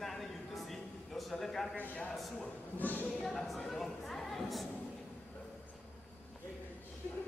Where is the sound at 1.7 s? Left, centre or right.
Left.